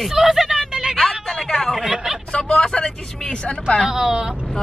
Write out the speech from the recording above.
Chismosa naman talaga. Ah, talaga, okay. So, bawasan ng chismis. Ano pa? Oo.